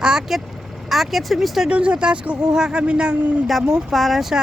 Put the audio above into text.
Aakyat si Mr. doon sa taas, kukuha kami ng damo para sa